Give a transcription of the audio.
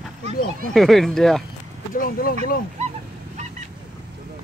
Udah. Udah. Tolong, tolong, tolong.